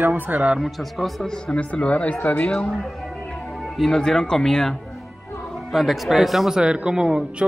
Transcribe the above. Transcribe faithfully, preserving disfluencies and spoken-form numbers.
Vamos a grabar muchas cosas en este lugar. Ahí está Diego. Y nos dieron comida. Panda Express. Vamos a ver cómo.